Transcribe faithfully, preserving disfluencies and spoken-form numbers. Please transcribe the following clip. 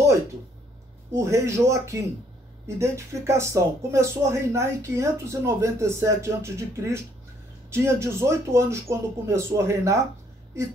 Oito. O rei Joaquim. Identificação. Começou a reinar em quinhentos e noventa e sete antes de Cristo. Tinha dezoito anos quando começou a reinar e